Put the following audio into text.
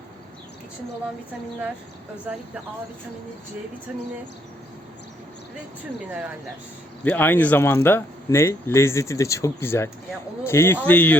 İçinde olan vitaminler, özellikle A vitamini, C vitamini ve tüm mineraller. Ve aynı zamanda ne? Lezzeti de çok güzel. Yani onu o Keyifle yiyor.